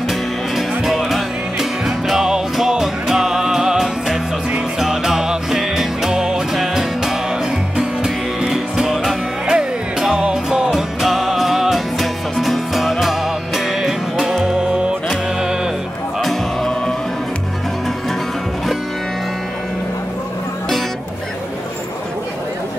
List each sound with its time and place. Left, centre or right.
0.1 s music: centre
7.7 s music: right
11.1 s music: centre; by 15.0 s right